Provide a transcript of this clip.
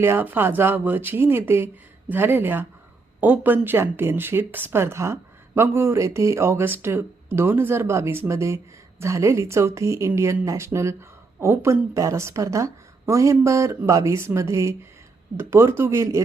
फाजा व चीन येथे झालेल्या ओपन चॅम्पियनशिप स्पर्धा, बंगळूर येथे ऑगस्ट 2022मध्ये झालेली चौथी Indian national open para स्पर्धा, नोव्हेंबर 22मध्ये पोर्तुगीज.